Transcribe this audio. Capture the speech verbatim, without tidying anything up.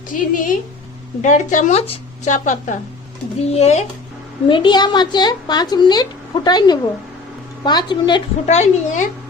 চিনি, দেড় চামচ চা পাতা দিয়ে মিডিয়াম আঁচে পাঁচ মিনিট ফুটাই নেব। পাঁচ মিনিট ফুটাই নিয়ে।